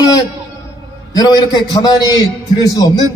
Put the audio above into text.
여러분 이렇게 가만히 들을 수 없는.